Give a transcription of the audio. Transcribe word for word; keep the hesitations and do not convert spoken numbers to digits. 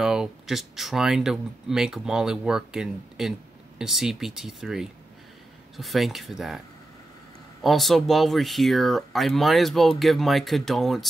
Know, just trying to make Molly work in, in, in C P T three. So thank you for that. Also, while we're here, I might as well give my condolences.